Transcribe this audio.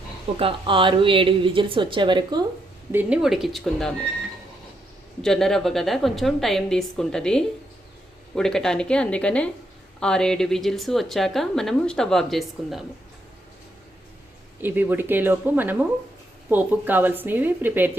ఒక 6-7 విజిల్స్ వచ్చే వరకు దీన్ని ఉడికించుకుందాము. జొన్న రవ్వ కదా, కొంచెం టైం తీసుకుంటుంది ఉడకటానికి. అందుకనే 6-7 విజిల్స్ వచ్చాక మనము స్టవ్ ఆఫ్ చేసుకుందాము. ఇవి ఉడికేలోపు మనము పోపుకు కావాల్సినవి ప్రిపేర్.